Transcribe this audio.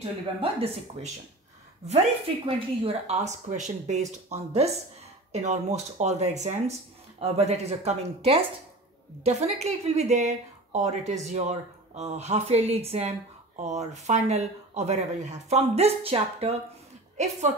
To remember this equation. Very frequently you are asked question based on this in almost all the exams, whether it is a coming test, definitely it will be there, or it is your half-yearly exam or final or wherever you have. From this chapter, if for